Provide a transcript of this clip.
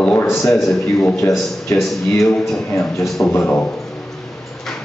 Lord says if you will just yield to Him just a little.